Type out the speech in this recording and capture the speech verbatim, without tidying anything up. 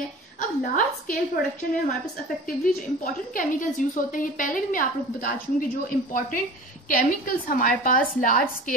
अब large scale production में हमारे पास इफेक्टिवली जो important chemicals use होते हैं, ये पहले भी मैं आप लोग को बता चुकी हूँ कि जो इंपॉर्टेंट केमिकल्स हमारे पास लार्ज स्केल।